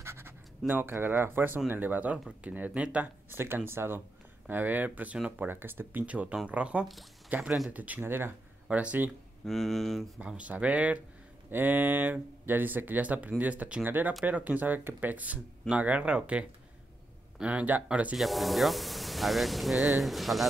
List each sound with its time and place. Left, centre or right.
0.0 s scratch: right
0.7 s speech: right
3.3 s speech: right
5.5 s speech: right
6.0 s speech: centre
8.0 s speech: right
8.6 s speech: centre
9.5 s speech: centre
10.2 s speech: centre
18.1 s speech: centre